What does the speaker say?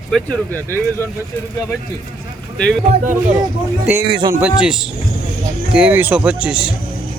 25 રૂપિયા, 2325 રૂપિયા, 25, 23. 2325, 2325.